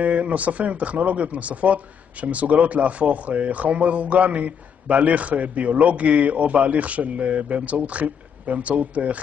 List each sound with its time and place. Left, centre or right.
0.0 s speech: right